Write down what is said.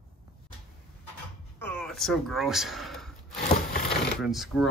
Oh, it's so gross. There's been squirrel.